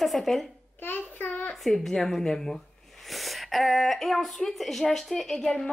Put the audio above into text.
Ça s'appelle? C'est bien mon amour. Et ensuite, j'ai acheté également.